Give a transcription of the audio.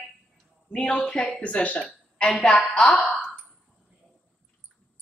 Needle kick position. And back up.